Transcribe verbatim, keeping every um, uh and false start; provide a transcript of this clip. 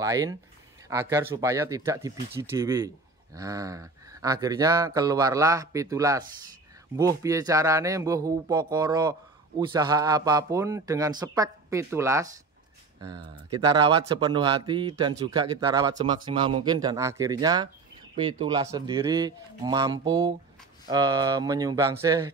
Lain agar supaya tidak dibiji dewe. Nah, akhirnya keluarlah pitulas. Mbuh piye carane, mbuh upakara usaha apapun dengan spek pitulas. Nah, kita rawat sepenuh hati dan juga kita rawat semaksimal mungkin dan akhirnya pitulas sendiri mampu e, menyumbangsih.